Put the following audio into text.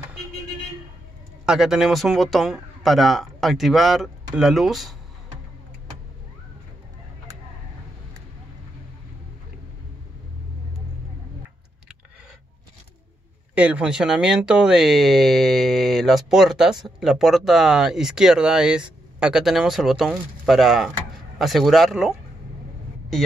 Acá tenemos un botón para activar la luz. El funcionamiento de las puertas, la puerta izquierda es, acá tenemos el botón para asegurarlo y